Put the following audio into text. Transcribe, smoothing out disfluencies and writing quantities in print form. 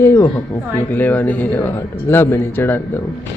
આવ્યો ઉપયોગ લેવાની એવા હાટુ. લાભ નહીં ચડાવી દઉં.